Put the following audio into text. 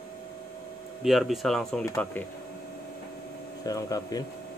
Biar bisa langsung dipakai. Saya lengkapin.